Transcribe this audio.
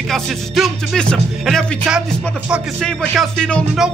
Cause it's doomed to miss them. And every time these motherfuckers say my cause they don't know.